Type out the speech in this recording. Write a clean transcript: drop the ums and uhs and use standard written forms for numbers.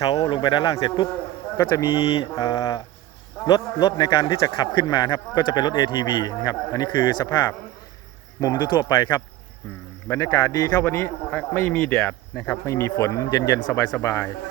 ช้าลงไปด้านล่างเสร็จปุ๊บก็จะมี รถในการที่จะขับขึ้นมานะครับ ก็จะเป็นรถ ATV นะครับ อันนี้คือสภาพ มุมทั่วๆไปครับ บรรยากาศดีครับวันนี้ไม่มีแดดนะครับ ไม่มีฝนเย็นๆสบายๆ